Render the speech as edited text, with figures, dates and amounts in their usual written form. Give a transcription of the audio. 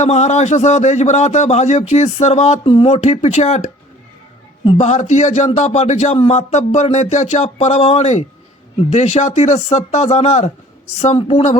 महाराष्ट्रासह देशभरात भाजपची सर्वात मोठी पिछेहाट. भारतीय जनता पार्टीच्या मातब्बर नेत्याच्या पराभवाने देशातील सत्ता जाणार संपूर्ण.